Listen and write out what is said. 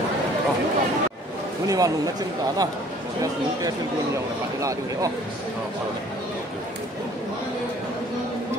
Tuni vang lung na chim ta na. Yes, lung te thil gun jong le pa la ding le o.